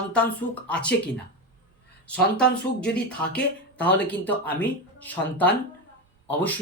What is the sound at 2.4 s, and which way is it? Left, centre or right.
Speech, left.